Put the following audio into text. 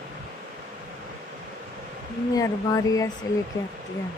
Mummy हर बार ही ऐसे लेके आती है।